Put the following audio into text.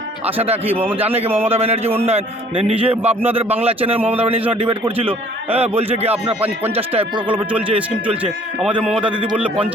আশাটা কি জানে কি মমতা ব্যানার্জি উন্নয়ন? নিজে আপনাদের বাংলা চ্যানেল মমতা ব্যানার্জির সঙ্গে ডিবেট করছিল, হ্যাঁ, বলছে কি আপনার 50টা প্রকল্প চলছে, স্কিম চলছে। আমাদের মমতা দিদি বললো।